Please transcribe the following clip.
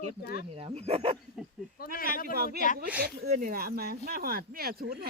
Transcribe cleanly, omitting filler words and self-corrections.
ก็บมื้ออื่นนี่ล่ะ บ่แม่น เขาบอกเมียกูไปเก็บมื้ออื่นนี่ล่ะ มาหอดเมียศูนย์ให